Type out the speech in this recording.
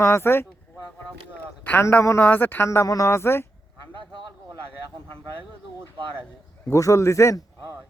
আছে ঠান্ডা মনে আছে, ঠান্ডা মনে আছে। ঠান্ডা সকাল লাগে, এখন ঠান্ডা লাগবে তো রোদ বার আছে। গোসল দিছেন? হয়।